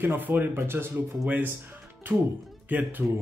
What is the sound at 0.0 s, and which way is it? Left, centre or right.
Speech, right.